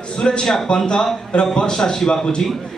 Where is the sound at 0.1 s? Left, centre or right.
Left.